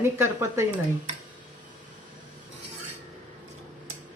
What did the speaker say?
आणि करपतही नाही.